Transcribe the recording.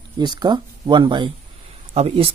इसका 1 बाई। अब इस।